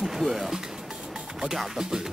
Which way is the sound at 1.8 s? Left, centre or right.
Right.